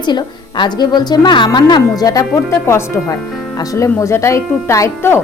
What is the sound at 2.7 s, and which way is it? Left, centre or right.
A woman's voice, left.